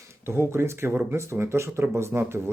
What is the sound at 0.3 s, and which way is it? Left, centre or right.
Speech, right.